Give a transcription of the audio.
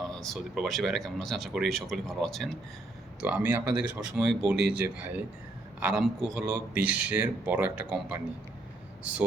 Saudi প্রবাসী ভাইরা কেমন আছেন? আশা করি সকলেই ভালো আছেন। তো আমি আপনাদেরকে সবসময় বলি যে ভাই, আরামকো হলো বিশ্বের বড় একটা কোম্পানি।